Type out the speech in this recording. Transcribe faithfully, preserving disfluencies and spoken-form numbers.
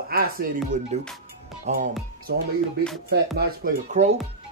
I said he wouldn't do. Um, so I'm gonna eat a big fat nice plate of crow.